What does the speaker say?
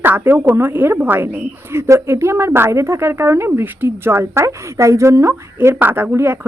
তাতেও কোনো এর ভয় নেই। তো এটি আমার বাইরে থাকার কারণে বৃষ্টির জল পায়, তাই জন্য এর পাতাগুলি এখন।